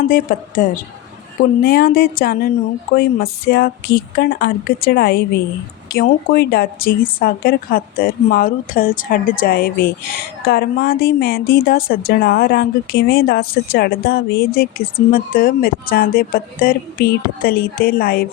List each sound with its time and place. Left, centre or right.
0.0 s speech: left